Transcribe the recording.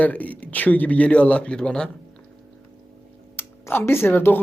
Çığ gibi geliyor Allah bilir bana. Tam bir sefer 9.